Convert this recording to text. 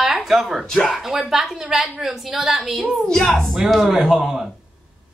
Cover. Jack. And we're back in the red room, so you know what that means. Yes! Wait, hold on.